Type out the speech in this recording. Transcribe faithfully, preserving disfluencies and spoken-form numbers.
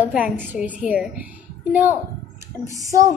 Pranksters here. You know, I'm so